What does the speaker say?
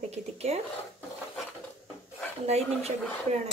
ಇದಕ್ಕೆ ಒಂದು 5 ನಿಮಿಷ ಬಿಟ್ಬಿಡೋಣ.